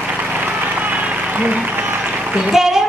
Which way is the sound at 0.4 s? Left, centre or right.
Right.